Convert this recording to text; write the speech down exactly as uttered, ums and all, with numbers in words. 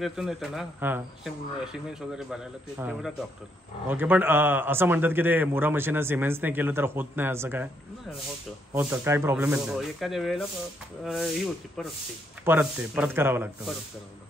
येतं ना हां सिमेंट्स वगैरे भरायला ते तेवढा डॉक्टर. ओके, पण अं, असं म्हणतात की ते मुरा मशीन सिमेंट्सने केलं तर होत नाही, असं काय? नाही, होतं. होतं, काही प्रॉब्लेम येत नाही? हो, एखाद्या वेळेला अ, ही होती परत ते. परत ते परत करावं लागतं. परत करावं लागतं.